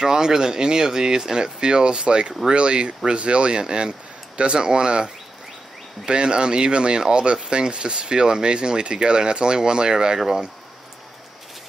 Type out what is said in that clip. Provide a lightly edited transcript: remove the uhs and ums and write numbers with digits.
Stronger than any of these, and it feels like really resilient and doesn't want to bend unevenly, and all the things just feel amazingly together, and that's only one layer of Agribon.